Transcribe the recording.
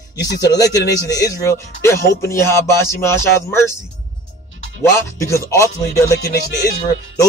You see, so the elected nation of Israel, they're hoping Yahweh Shemashah's mercy. Why? Because ultimately the elected nation of Israel, those